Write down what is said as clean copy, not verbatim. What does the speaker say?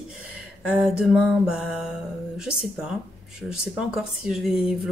Demain, bah, je sais pas. Je sais pas encore si je vais vlogger.